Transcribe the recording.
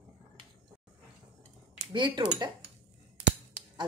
Beetroot.